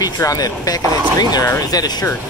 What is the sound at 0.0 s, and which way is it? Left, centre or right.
Speech, left.